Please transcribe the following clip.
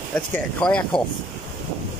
Let's get a kayak off.